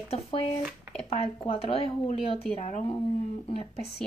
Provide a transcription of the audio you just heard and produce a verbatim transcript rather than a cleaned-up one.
Esto fue para el cuatro de julio, tiraron un, un especial.